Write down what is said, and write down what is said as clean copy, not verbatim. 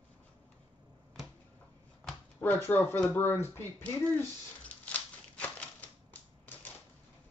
Retro for the Bruins, Pete Peters.